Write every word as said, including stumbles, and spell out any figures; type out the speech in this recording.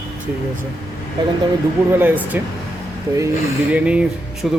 ঠিক আছে। এখন তো আমি দুপুরবেলা এসেছি, তো এই বিরিয়ানি শুধু।